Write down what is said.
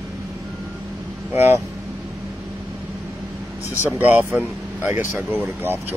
Well, since I'm golfing, I guess I'll go with a golf joke.